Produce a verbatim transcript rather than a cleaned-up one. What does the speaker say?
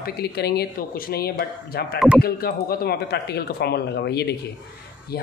पे क्लिक करेंगे तो कुछ नहीं है, बट जहाँ प्रैक्टिकल का होगा तो वहाँ पे प्रैक्टिकल का फॉर्मूला लगा हुआ है। ये देखिए। यहाँ।